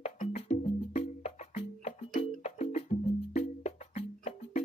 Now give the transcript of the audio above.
(no speech)